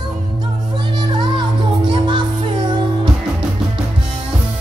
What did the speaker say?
Gonna flame it out, gonna get my fill.